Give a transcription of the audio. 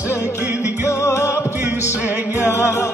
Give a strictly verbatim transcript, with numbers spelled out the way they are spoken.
Εκεί δυο απ' τις εννιά.